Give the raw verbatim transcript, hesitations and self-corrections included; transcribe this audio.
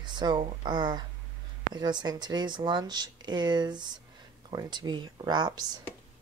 So, uh, like I was saying, today's lunch is going to be wraps.